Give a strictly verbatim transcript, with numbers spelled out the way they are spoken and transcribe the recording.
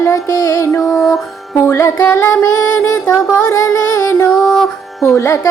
పలకేను, పులకల మేనితో బొరలేను పులక.